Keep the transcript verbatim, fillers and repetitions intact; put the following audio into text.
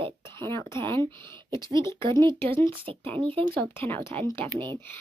ten out of ten. It's really good and it doesn't stick to anything, so ten out of ten, definitely.